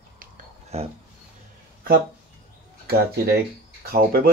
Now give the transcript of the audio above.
ครับ ครับ ก็สิได้เข้าไปเบิ่ง